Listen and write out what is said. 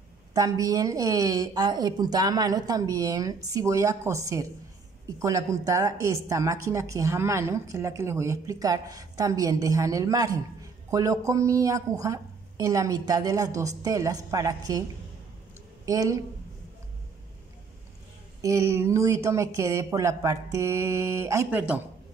También puntada a mano, también si voy a coser y con la puntada esta máquina que es a mano, que es la que les voy a explicar, también dejan el margen. Coloco mi aguja en la mitad de las dos telas para que el nudito me quede por la parte, ay, perdón.